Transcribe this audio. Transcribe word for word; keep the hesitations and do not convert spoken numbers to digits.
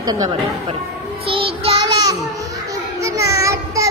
എന്താ പറയാ? പറ. ടീച്ചറെ, എനിക്ക് നേരത്തെ.